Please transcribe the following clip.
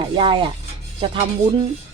ยายอ่ะจะทำวุ้น